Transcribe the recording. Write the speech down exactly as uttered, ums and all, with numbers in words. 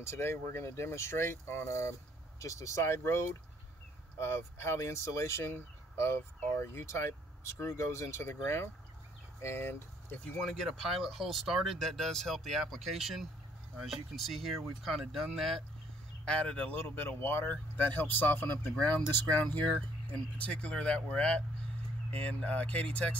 Today we're going to demonstrate on a, just a side road of how the installation of our U-type screw goes into the ground. And if you want to get a pilot hole started, that does help the application. As you can see here, we've kind of done that, added a little bit of water. That helps soften up the ground. This ground here in particular that we're at in uh, Katy, Texas.